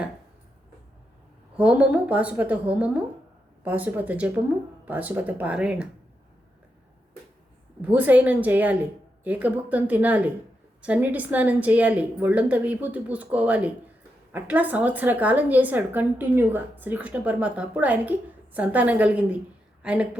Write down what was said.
హోమము, పాశుపత హోమము, పాశుపత జపము, పాశుపత పారాయణ, భూశయనం చేయాలి, ఏకభుక్తం తినాలి, చన్నీటి స్నానం చేయాలి, ఒళ్ళంతా విభూతి పూసుకోవాలి. అట్లా సంవత్సర కాలం చేశాడు కంటిన్యూగా శ్రీకృష్ణ పరమాత్మ. అప్పుడు ఆయనకి సంతానం కలిగింది. ఆయనకు.